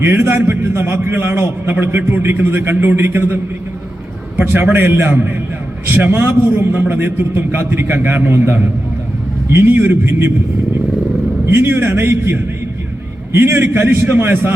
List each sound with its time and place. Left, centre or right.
0.0 s a man's voice: right
4.4 s a man's voice: right
11.4 s a man's voice: right